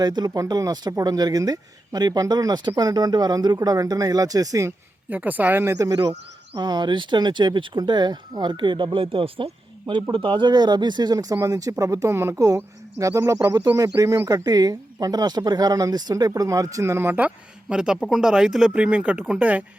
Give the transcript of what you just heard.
రైతులు పంటలు నష్టపోవడం జరిగింది. మరి ఈ పంటలు నష్టపోయినటువంటి వారందరూ కూడా వెంటనే ఇలా చేసి ఈ యొక్క సాయాన్ని అయితే మీరు రిజిస్టర్ అనేది చేయించుకుంటే వారికి డబ్బులు అయితే వస్తాయి. మరి ఇప్పుడు తాజాగా రబీ సీజన్కి సంబంధించి ప్రభుత్వం మనకు గతంలో ప్రభుత్వమే ప్రీమియం కట్టి పంట నష్టపరిహారాన్ని అందిస్తుంటే ఇప్పుడు మార్చిందనమాట. మరి తప్పకుండా రైతులే ప్రీమియం కట్టుకుంటే